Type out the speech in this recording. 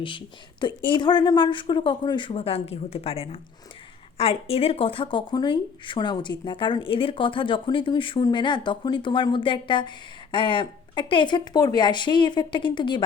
বেশি। তো এই ধরনের মানুষগুলো কখনোই শুভাকাঙ্ক্ষী হতে পারে না। আর এদের কথা কখনোই শোনা উচিত না, কারণ এদের কথা যখনই তুমি শুনবে না, তখনই তোমার মধ্যে একটা এফেক্ট পড়বে, আর সেই এফেক্টটা কিন্তু গিয়ে।